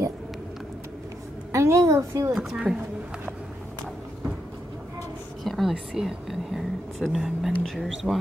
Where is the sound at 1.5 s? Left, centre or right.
Right.